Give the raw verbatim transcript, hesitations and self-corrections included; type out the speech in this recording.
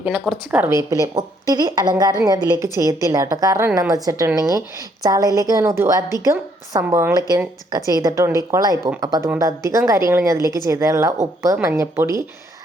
പിന്നെ കുറച്ച് കറിവേപ്പിലയും. ഒത്തിരി അലങ്കാരം ഞാൻ ഇതിലേക്ക് ചെയ്യത്തില്ല കേട്ടോ. കാരണം എന്താണെന്ന് വെച്ചിട്ടുണ്ടെങ്കിൽ ചാളയിലേക്ക് ഞാൻ അധികം സംഭവങ്ങളൊക്കെ ചെയ്തിട്ടുണ്ടെങ്കിൽ കൊളായി പോകും. അപ്പോൾ അതുകൊണ്ട് അധികം കാര്യങ്ങൾ ഞാൻ അതിലേക്ക് ചെയ്തുള്ള ഉപ്പ്, മഞ്ഞൾപ്പൊടി.